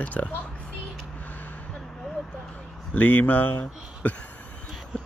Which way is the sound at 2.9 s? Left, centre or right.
Left.